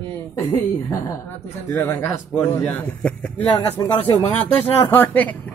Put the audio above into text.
Iya. Dilarang kasbon ya. Dilarang kasbon karo 1500 lorone.